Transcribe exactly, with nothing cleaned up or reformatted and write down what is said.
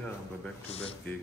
Aber Back-to-Back gegen.